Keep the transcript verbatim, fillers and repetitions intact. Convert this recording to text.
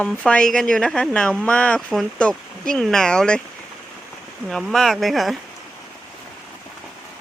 ไฟกันอยู่นะคะ หนาวมากฝนตกยิ่งหนาวเลย หนาวมากเลยค่ะ